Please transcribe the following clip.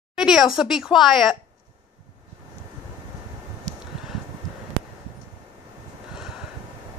Video, so be quiet.